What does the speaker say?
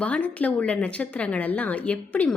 வானத்துல உள்ள நட்சத்திரங்கள் எல்லாம் எப்படி